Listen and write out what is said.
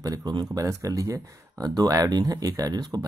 पहले क्रोमियम को बैलेंस कर लीजिए, 2 आयोडीन है, एक आयोडीन इसको।